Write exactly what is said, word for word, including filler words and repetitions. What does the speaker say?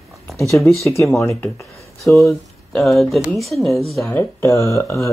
It should be strictly monitored. So uh, the reason is that uh, uh,